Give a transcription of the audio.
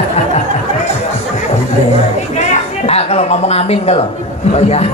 Ah, kalau ngomong amin kalau. Oh ya.